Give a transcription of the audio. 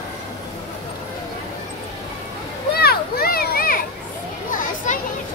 Wow, look at this! Look, it's like.